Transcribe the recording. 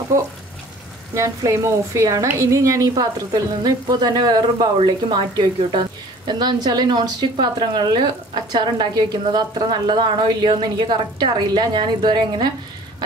അപ്പോൾ ഞാൻ flame off ചെയ്യാണ്. ഇനി ഞാൻ ഈ പാത്രത്തിൽ നിന്ന് ഇപ്പോൾ തന്നെ വേറൊരു ബൗളിലേക്ക് മാറ്റി വയ്ക്കും കേട്ടോ. എന്താണെന്ന് വെച്ചാൽ നോൺ സ്റ്റിക്ക് പാത്രങ്ങളിൽ അച്ചാർ ഉണ്ടാക്കി വെക്കുന്നത് അത്ര നല്ലതാണോ ഇല്ലയോ എന്ന് എനിക്ക് കറക്റ്റ് അറിയില്ല. ഞാൻ ഇതുവരെ ഇങ്ങനെ